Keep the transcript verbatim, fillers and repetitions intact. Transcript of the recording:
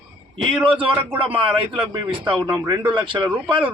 ఈ రోజు వరకు కూడా మా రైతులకు మేము ఇస్తూ ఉన్నాం రెండు లక్షల రూపాయలు.